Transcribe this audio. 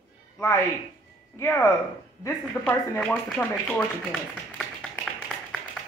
Like, yeah, this is the person that wants to come back towards you, Cancer.